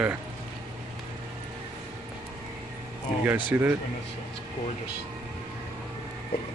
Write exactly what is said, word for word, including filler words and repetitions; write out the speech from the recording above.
You guys see that? Goodness, that's gorgeous.